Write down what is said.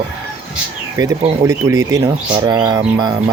Pwede pong ulit-ulitin, no, para.